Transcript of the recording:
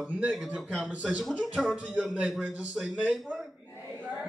Negative conversation. Would you turn to your neighbor and just say, neighbor,